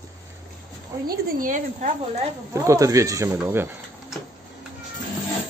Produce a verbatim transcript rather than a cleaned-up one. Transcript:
Oj, nigdy nie wiem, prawo, lewo, Tylko te dwie ci się mylą, wiem.